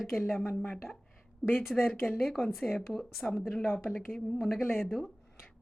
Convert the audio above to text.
వెళ్ళామన్నమాట. బీచ్ దగ్గరికి వెళ్ళి కొంతసేపు సముద్రం లోపలికి మునగలేదు.